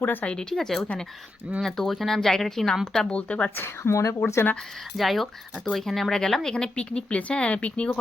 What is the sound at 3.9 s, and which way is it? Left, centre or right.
Speech, left.